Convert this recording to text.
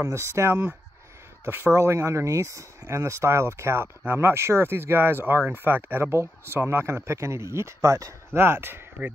From the stem, the furling underneath, and the style of cap. Now, I'm not sure if these guys are in fact edible, so I'm not going to pick any to eat, but that right